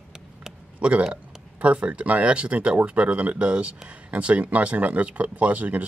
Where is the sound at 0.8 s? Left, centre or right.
Right.